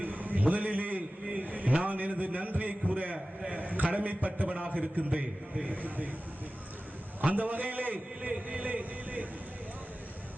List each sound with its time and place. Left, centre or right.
0.0 s a sound: right
4.5 s a man's voice: right
7.3 s a man's voice: right
8.3 s speech: right